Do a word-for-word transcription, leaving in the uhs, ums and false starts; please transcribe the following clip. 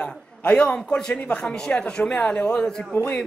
היום כל שני וחמישי אתה שומע על סיפורים.